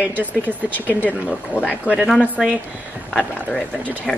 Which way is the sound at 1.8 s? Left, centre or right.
Centre.